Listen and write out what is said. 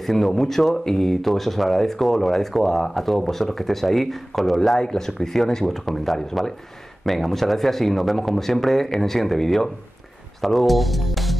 Mucho y todo eso se lo agradezco a todos vosotros que estéis ahí con los likes, las suscripciones y vuestros comentarios, ¿vale? Venga, muchas gracias y nos vemos como siempre en el siguiente vídeo. Hasta luego.